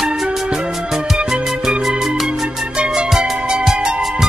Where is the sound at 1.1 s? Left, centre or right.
Right.